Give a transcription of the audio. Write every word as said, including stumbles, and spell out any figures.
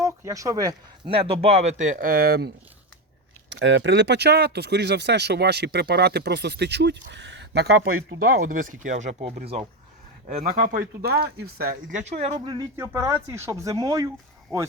Якщо ви не додавите е, е, прилипача, то, скоріш за все, що ваші препарати просто стечуть, накапають туди, от дивись, скільки я вже пообрізав. Е, накапають туди і все. І для чого я роблю літні операції? Щоб зимою, ось.